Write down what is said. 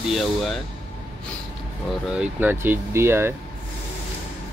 दिया हुआ है और इतना चीज़ दिया है।